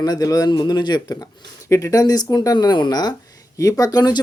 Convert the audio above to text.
తెలియదని ముందు నుంచి చెప్తున్నా. ఈ రిటర్న్ తీసుకుంటానే ఉన్నా ఈ పక్క నుంచి.